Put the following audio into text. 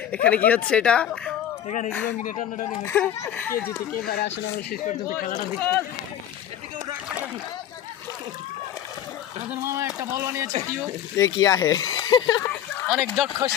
এখানে কি হচ্ছে এটা? এখানে রঙিনে টানাটানি হচ্ছে, কে জিতে কে পারে। আসলে আমরা শেষ পর্যন্ত খেলাটা দেখি। আমাদের মামা একটা বল বানিয়েছে টিউব। এ কি আহে? অনেক দক্ষ।